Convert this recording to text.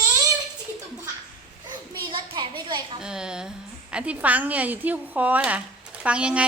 ไม่ใช่ตุบะ มีรถแถมให้ด้วยครับ เอออันที่ฟังเนี่ยอยู่ที่คอน่ะ ฟังยังไง